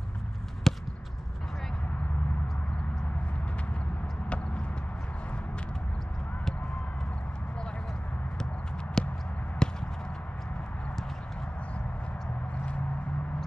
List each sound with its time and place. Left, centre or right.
0.7 s basketball bounce: centre
9.0 s a sound: centre
9.6 s chop: centre